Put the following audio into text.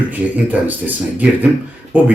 Türkiye internet sitesine girdim. Bu